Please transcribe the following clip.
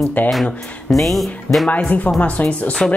Interno, nem demais informações sobre